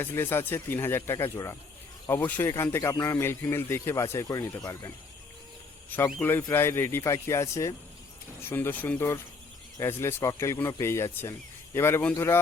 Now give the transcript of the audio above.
Patchless আছে 3000 টাকা জোড়া। অবশ্যই এখান থেকে আপনারা মেল ফিমেল দেখে বাছাই করে নিতে পারবেন। সবগুলোই প্রায় রেডি পাখি আছে, সুন্দর সুন্দর প্যাচলেস ককটেলগুলো পেয়ে যাচ্ছেন। এবারে বন্ধুরা।